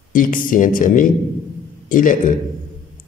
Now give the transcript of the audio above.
X ينتمي إلى E.